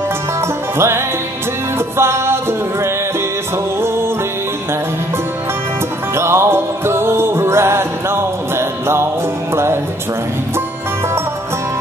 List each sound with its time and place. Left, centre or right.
0.7 s music: right
6.1 s music: right